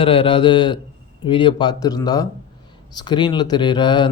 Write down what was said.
யாராவது வீடியோ பார்த்துருந்தா ஸ்க்ரீனில் தெரிகிற.